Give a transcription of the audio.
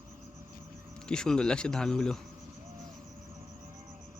কি সুন্দর লাগছে ধানগুলো।